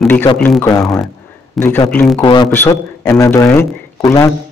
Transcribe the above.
Decoupling কৰা হয়। Decoupling কৰাৰ পিছত এনেদৰে ক'লা।